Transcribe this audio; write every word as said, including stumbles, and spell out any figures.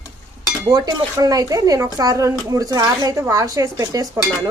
బోటి ముక్కలను అయితే నేను ఒకసారి రెండు మూడు సార్లు అయితే వాష్ చేసి పెట్టేసుకున్నాను.